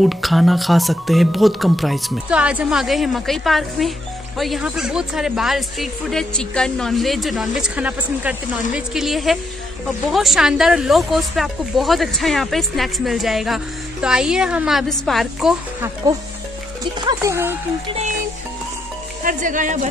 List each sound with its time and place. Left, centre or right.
0.0 s speech: centre
17.0 s speech: centre
19.2 s speech: right